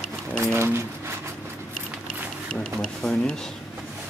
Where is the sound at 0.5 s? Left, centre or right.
Right.